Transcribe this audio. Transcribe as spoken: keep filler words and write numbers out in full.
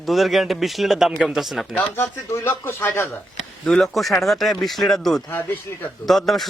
দুধের গ্যারান্টি বিশ লিটার, দাম কেমন চাচ্ছেন আপনি? দাম চাচ্ছি দুই লক্ষ ষাট হাজার। দুই লক্ষ ষাট হাজার টাকা বিশ লিটার দুধ। হ্যাঁ, বিশ লিটার দুধ। দর দামের।